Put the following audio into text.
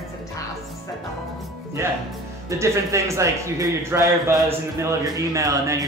And tasks at the home. Yeah. The different things like you hear your dryer buzz in the middle of your email and now you're